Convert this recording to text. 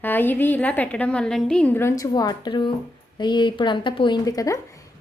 ఇది ఇలా పెట్టడం వల్ల అండి ఇందులోంచి వాటరు ఇప్పుడు అంతా పోయింది కదా.